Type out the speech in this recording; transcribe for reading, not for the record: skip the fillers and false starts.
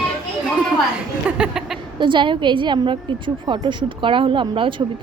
তো যাই হোক, এই যে আমরা কিছু ফটোশ্যুট করা হলো, আমরাও ছবি।